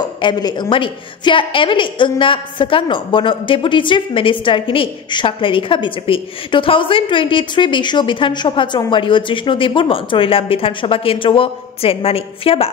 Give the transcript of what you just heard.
MLA wngmani phia MLA wngna swkangno bono Deputy Chief Minister hini saklai rikha BJP. 2023 বিশ্ব বিধানসভা চংবাড়িও জিষ্ণু দেববর্মন চড়িলাম বিধানসভা কেন্দ্র চেনমানি ফিয়াবা।